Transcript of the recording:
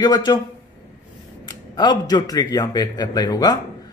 ठीक है बच्चों, अब जो ट्रिक यहां पे अप्लाई होगा।